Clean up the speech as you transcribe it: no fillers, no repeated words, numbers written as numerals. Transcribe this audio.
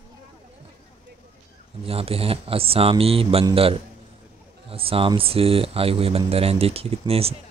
अब यहाँ पे है असामी बंदर, असम से आए हुए बंदर हैं। देखिए कितने।